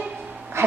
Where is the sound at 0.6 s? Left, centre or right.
Right.